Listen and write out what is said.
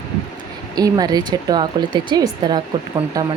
ఈ మర్రి చెట్టు ఆకులు తెచ్చి విస్తరాకు కుట్టుకుంటామండి.